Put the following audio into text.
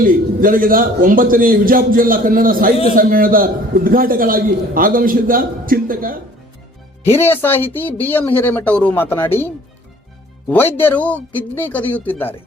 ಜರುಗಿದ 9ನೇ ವಿಜಯಪುರ ಜಿಲ್ಲಾ ಕನ್ನಡ ಸಾಹಿತ್ಯ ಸಮ್ಮೇಳನದ ಉದ್ಘಾಟಕರಾಗಿ ಆಗಮಿಸಿದ್ದ ಚಿಂತಕ ಹಿರಿಯ ಸಾಹಿತಿ ಬಿಎಂ ಹಿರೇಮಠ ಅವರು ಮಾತನಾಡಿ, ವೈದ್ಯರು ಕಿಡ್ನಿ ಕದಿಯುತ್ತಿದ್ದಾರೆ.